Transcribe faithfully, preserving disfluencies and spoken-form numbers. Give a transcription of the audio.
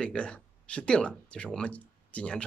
这个是定了，就是我们几年之。